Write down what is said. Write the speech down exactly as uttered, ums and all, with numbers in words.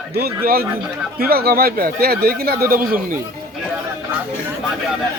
দুধ দিবা কমাই পে তে দেই কিনা দুটো বুঝুমনি।